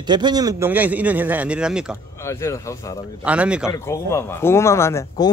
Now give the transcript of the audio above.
대표님은 농장에서 이런 현상이 안 일어납니까? 아, 저는 하우스 안 합니다. 안 합니까? 저는 고구마만. 고구마만 해.